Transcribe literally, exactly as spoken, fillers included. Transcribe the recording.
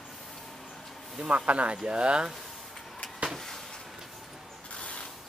Jadi makan aja.